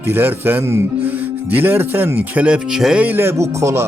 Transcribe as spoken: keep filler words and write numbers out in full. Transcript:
Dilersen, dilersen kelepçeyle bu kola.